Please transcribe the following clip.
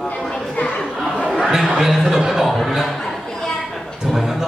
เนี่ยมีอะไรสนุกไม่บอกผมอีกแล้ว ทำไมครับ